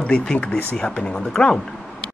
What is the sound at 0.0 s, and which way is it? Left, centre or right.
Speech, left.